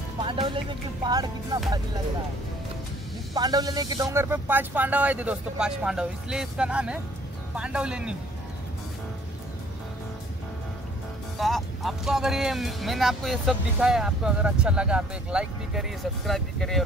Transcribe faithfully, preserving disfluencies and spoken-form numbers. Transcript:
पांडवलेनी के पहाड़ कितना भारी लग रहा है। इस पांडवलेनी के डोंगर पे पांच पांडव आए थे दोस्तों, पांच पांडव, इसलिए इसका नाम है पांडवलेनी। तो आ, आपको अगर ये मैंने आपको ये सब दिखाया, आपको अगर अच्छा लगा तो एक लाइक भी करिए, सब्सक्राइब भी करिए।